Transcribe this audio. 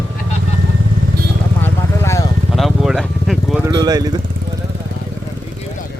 માર માટે લાયો. અને બોડા ગોદડું લઈ લીધું. ઠંડી કેવી લાગે?